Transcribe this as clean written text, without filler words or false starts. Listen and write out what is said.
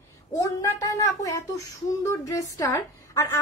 ওড়নাটা না আপু এত সুন্দর ড্রেসটার। আর।